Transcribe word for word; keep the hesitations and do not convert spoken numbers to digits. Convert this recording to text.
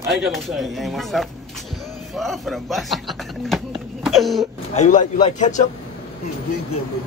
I ain't got no change. Hey, what's up? I'm finna bust. You like you like ketchup?